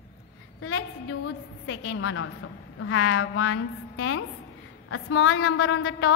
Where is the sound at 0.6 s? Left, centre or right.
Left.